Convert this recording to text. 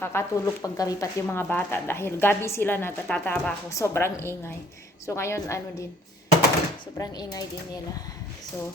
Kakatulog pag gabi pati yung mga bata dahil gabi sila nagtatrabaho. Sobrang ingay. So ngayon ano din, sobrang ingay din nila. So,